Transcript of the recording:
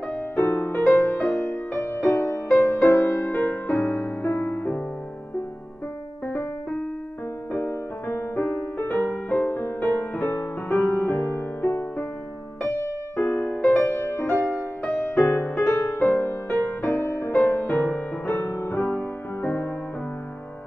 (no speech)